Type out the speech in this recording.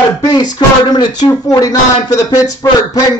A base card number to 249 for the Pittsburgh Penguins.